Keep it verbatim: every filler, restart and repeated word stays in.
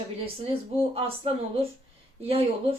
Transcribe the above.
Bilirsiniz. Bu aslan olur, yay olur.